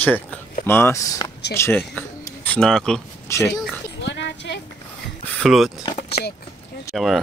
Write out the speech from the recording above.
Check. Mask. Check. Check. Snorkel. Check. What I check? Float. Check. Camera.